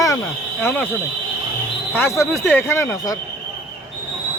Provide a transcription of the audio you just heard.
না, এখন আসে নাই। ফায়ার সার্ভিস তো এখানে না স্যার।